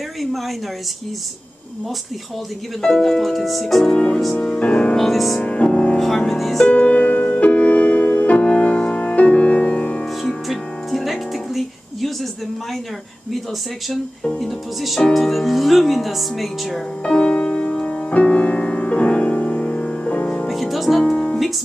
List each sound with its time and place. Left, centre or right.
0.2 s speech: centre
2.8 s speech: centre
4.6 s speech: left
4.9 s speech: centre
5.4 s music: left
5.9 s speech: centre
6.7 s music: left
8.5 s music: left
10.0 s music: centre
14.4 s speech: centre
17.0 s music: left
20.4 s music: centre
21.0 s music: left